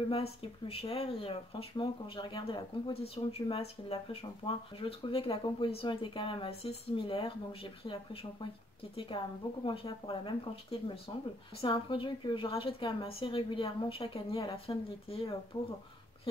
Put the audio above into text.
Le masque est plus cher et franchement, quand j'ai regardé la composition du masque et de l'après-shampoing, je trouvais que la composition était quand même assez similaire, donc j'ai pris l'après-shampoing qui était quand même beaucoup moins cher pour la même quantité, il me semble. C'est un produit que je rachète quand même assez régulièrement chaque année à la fin de l'été pour